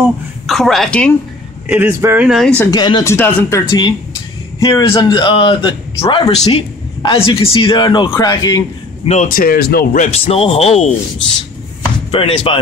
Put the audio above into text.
Cracking. It is very nice. Again, a 2013. Here is the driver's seat. As you can see, there are no cracking, no tears, no rips, no holes. Very nice buy.